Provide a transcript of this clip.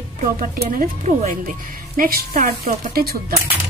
Property అనేది prove అయింది. Next third property చూద్దాం.